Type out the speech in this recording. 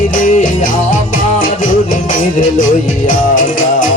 রে আমার উর্মির লইয়া।